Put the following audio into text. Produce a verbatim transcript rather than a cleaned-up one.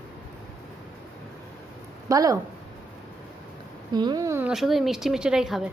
ভালো। হুম, ও শুধু ওই মিষ্টি মিষ্টিটাই খাবে।